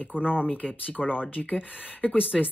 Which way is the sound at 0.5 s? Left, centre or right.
Left.